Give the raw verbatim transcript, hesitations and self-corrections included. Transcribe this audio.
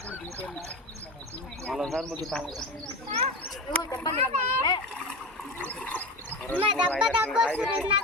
మళ్ళీసారి ముద్దు. దెబ్బ దెబ్బ వస్తుంది.